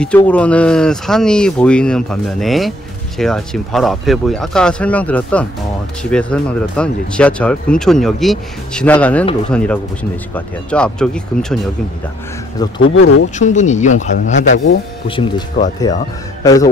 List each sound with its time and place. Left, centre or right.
0.0 s speech: centre
12.8 s speech: left
13.4 s a man's voice: left